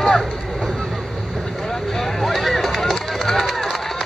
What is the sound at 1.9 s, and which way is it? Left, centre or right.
Run, centre.